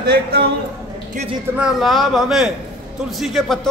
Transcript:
देखता हूँ कि जितना लाभ हमें तुलसी के पत्तों।